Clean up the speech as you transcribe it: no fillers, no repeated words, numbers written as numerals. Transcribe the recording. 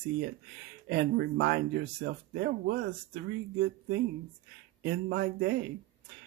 See it and remind yourself there was three good things in my day.